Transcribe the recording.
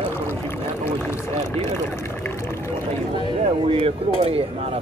ويجيب معاه طواجن صغير ديالو وطيبو حداه وياكل ويريح مع راسو.